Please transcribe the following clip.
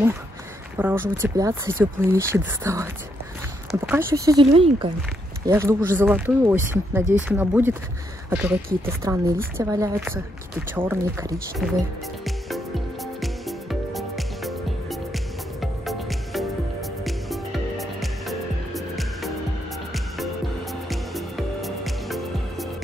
Пора уже утепляться, теплые вещи доставать. Но пока еще все зелененькое. Я жду уже золотую осень. Надеюсь, она будет. А то какие-то странные листья валяются. Какие-то черные, коричневые.